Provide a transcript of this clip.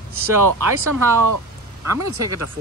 So I'm gonna take it to